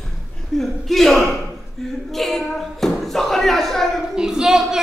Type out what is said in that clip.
Ki jön? Ki? Zakariás elnök úr!